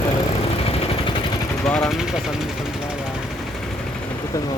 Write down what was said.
ఈ బార్ అంతా సందు సందులాగా అద్భుతంగా.